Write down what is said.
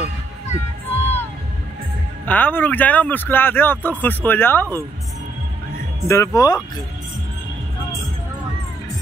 हाँ वो रुक जाएगा, मुस्कुरा दो, अब तो खुश हो जाओ डरपोक।